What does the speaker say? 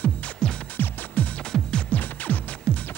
(no speech)